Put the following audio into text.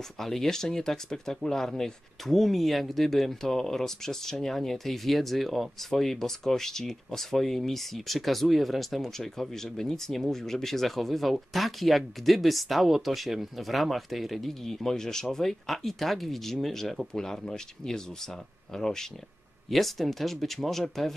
Ale jeszcze nie tak spektakularnych. Tłumi jak gdyby to rozprzestrzenianie tej wiedzy o swojej boskości, o swojej misji. Przykazuje wręcz temu człowiekowi, żeby nic nie mówił, żeby się zachowywał tak, jak gdyby stało to się w ramach tej religii mojżeszowej, a i tak widzimy, że popularność Jezusa rośnie. Jest w tym też być może pewna